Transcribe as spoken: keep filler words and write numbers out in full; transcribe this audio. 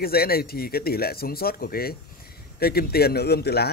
Cái rễ này thì cái tỷ lệ sống sót của cái cây kim tiền ươm từ lá.